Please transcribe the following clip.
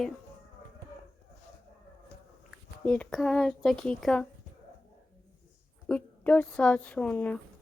Birkaç dakika, 3-4 saat sonra.